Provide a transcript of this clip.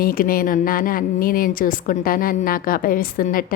నీకు నేనున్నాను, అన్నీ నేను చూసుకుంటాను అని నాకు అభయమిస్తున్నట్టు.